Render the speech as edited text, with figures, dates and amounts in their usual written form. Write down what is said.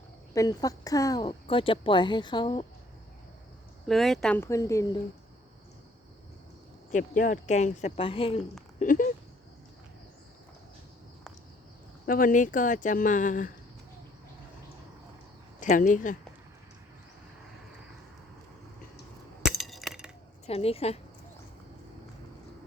เป็นฟักข้าวก็จะปล่อยให้เขา เลื้อยตามพื้นดินดู เก็บยอดแกงใส่ปลาแห้ง แล้ววันนี้ก็จะมา แถวนี้ค่ะ แถวนี้ค่ะ